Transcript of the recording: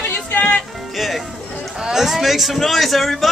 You Scott. Okay. Let's make some noise, everybody.